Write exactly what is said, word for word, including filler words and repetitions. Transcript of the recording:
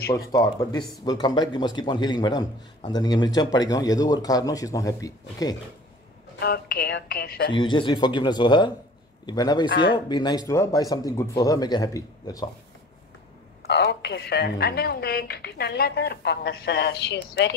People's thought, but this will come back. You must keep on healing, madam. அந்த நீங்கள் மிச்சம் படிக்கணும். ஏதோ ஒரு காரணம் she's not happy. Okay. Okay okay sir. So you just read forgiveness for her. If whenever you see her, be nice to her, buy something good for her, make her happy. That's all. Okay sir. ஆனா உங்க என்கிட்ட நல்லா தான் இருப்பாங்க sir. She is very.